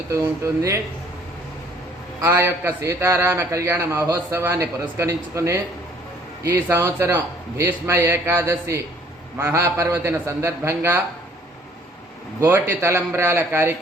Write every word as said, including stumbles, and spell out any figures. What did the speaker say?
ఉంటుంది. ఆ యొక్క సీతారామ కళ్యాణ మహోత్సవాన్ని పురస్కరించుకుని ఈ సంవత్సరం భీష్మ ఏకాదశి మహాపర్వదిన సందర్భంగా గోటి తలంబ్రాల కార్యక్రమం.